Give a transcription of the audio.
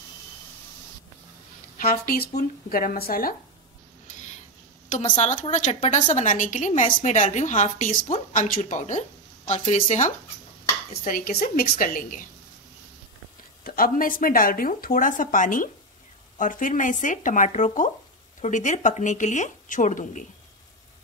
Half tea spoon गरम मसाला। तो मसाला थोड़ा चटपटा सा बनाने के लिए मैं इसमें डाल रही हूँ हाफ टी स्पून अमचूर पाउडर और फिर इसे हम इस तरीके से मिक्स कर लेंगे। तो अब मैं इसमें डाल रही हूँ थोड़ा सा पानी और फिर मैं इसे टमाटरों को थोड़ी देर पकने के लिए छोड़ दूंगी।